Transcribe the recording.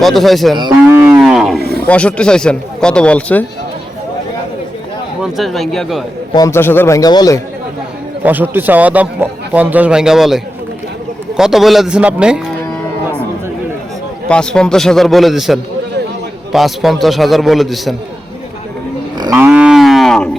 কত চাইছেন? 65 চাইছেন। কত বলছে? 50 ভাঙ্গিয়া কয়। 50,000 ভাঙ্গা বলে। 65 চাওয়া দাম, 50 ভাঙ্গা বলে। কত বলে দিচ্ছেন আপনি? 55,000 বলে দিচ্ছেন। 55,000 বলে দিচ্ছেন।